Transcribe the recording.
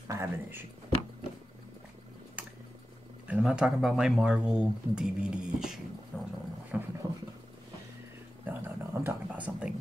I have an issue. And I'm not talking about my Marvel DVD issue. No, no, no, no, no, no. No, no, no. I'm talking about something